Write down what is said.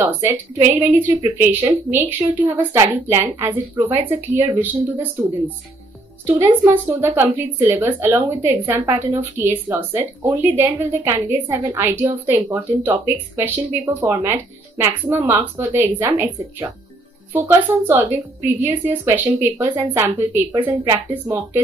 LAWCET 2023 preparation, make sure to have a study plan as it provides a clear vision to the students. Students must know the complete syllabus along with the exam pattern of TS LAWCET. Only then will the candidates have an idea of the important topics, question paper format, maximum marks for the exam, etc. Focus on solving previous year's question papers and sample papers and practice mock tests.